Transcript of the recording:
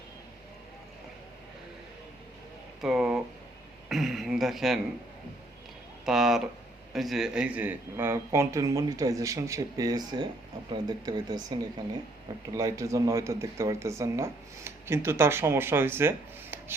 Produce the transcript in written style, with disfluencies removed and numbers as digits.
তো দেখেন, তার এই যে কন্টেন্ট মনিটাইজেশন সে পেয়েছে, আপনারা দেখতে পাইতেছেন এখানে, একটু লাইটের জন্য হয়তো দেখতে পাইতেছেন না, কিন্তু তার সমস্যা হয়েছে।